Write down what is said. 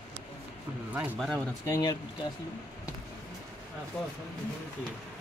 ନାଇଁ, ବରାବର ଅଛି। କାହିଁକି ଟିକେ ଆସିଲୁ? ହଁ, କହ, ଶୁଣୁଛି, ଶୁଣୁଛି।